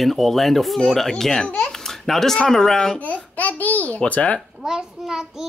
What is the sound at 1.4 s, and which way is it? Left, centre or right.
Speech, left.